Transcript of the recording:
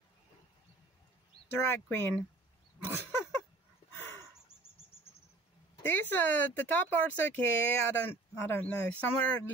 Drag queen. These the top part's okay. I don't know. Somewhere